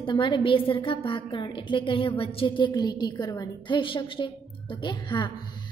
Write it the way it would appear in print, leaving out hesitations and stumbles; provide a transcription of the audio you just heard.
તમારે બે સરખા ભાગ કરવાના, એટલે કે અહીંયા વચ્ચેથી એક લીટી કરવાની. થઈ શકશે? તો કે હા.